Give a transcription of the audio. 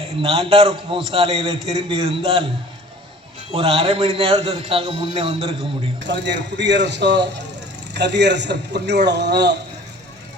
இந்த ஆண்டார்குப்பம் சாலையில் திரும்பி இருந்தால் ஒரு அரை மணி நேரத்திற்காக முன்னே வந்திருக்க முடியும். கவிஞர் குடியரசோ கவியரசர் பொன்னிவளவனோ.